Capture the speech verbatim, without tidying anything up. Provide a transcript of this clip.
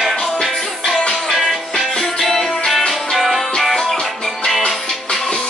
Arms we fall. You can't hold my heart no more.